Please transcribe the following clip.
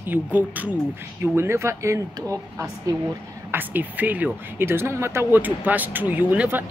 You go through, you will never end up as a what? As a failure. It does not matter what you pass through, you will never.